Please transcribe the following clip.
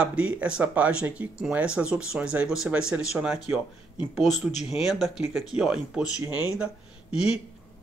Abrir essa página aqui com essas opções. Aí você vai selecionar aqui, ó, imposto de renda, clica aqui, ó, imposto de renda e